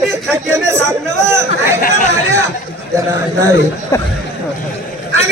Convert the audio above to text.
खड्डे में सांगणं. त्यांना नाव आहे.